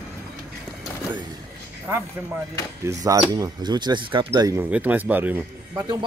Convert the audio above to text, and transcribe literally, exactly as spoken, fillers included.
Ave Maria. Pesado, hein, mano. Hoje eu vou tirar esse escape daí, mano. Não aguento mais esse barulho, mano. Bateu um.